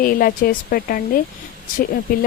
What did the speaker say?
ఇలా చేసి పెట్టండి. పిల్లలు.